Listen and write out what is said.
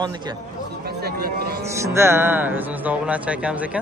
Niki. Shunda, ha, o'zimizda obunachi akamiz ekan.